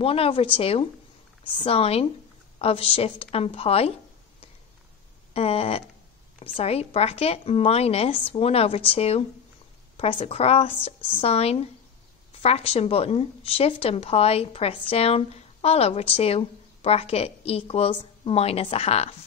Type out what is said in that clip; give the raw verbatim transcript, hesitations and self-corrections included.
one over two sine of shift and pi, uh, sorry, bracket minus one over two, press across, sine, fraction button, shift and pi, press down, all over two, bracket equals minus a half.